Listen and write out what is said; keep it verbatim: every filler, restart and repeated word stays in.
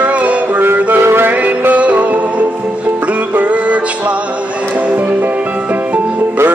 Over the rainbow, bluebirds fly.